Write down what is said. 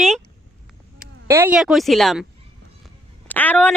এই কইছিলাম আরো।